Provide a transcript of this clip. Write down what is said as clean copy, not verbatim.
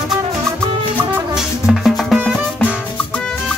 (no speech)